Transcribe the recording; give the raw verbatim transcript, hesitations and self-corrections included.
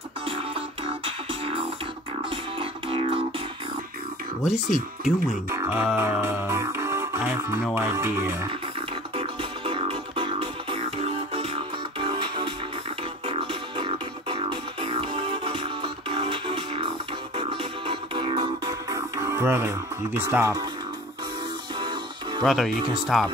What is he doing? Uh, I have no idea. Brother, you can stop. Brother, you can stop.